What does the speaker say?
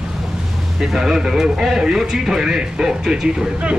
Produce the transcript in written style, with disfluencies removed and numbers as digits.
你台湾这个哦，有鸡腿呢，哦，这鸡腿。